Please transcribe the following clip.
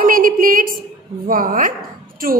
Many plates? 1, 2.